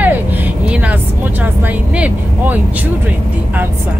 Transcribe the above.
In as much as na im name all im children dey answer.